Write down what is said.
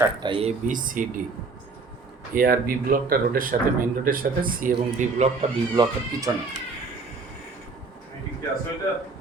চারটা, A B C D. A R B ব্লকটা রোডের সাথে, মেইন রোডের সাথে, সি এবং ডি ব্লকটা বি ব্লকের পিছনে। কি আছে এটা?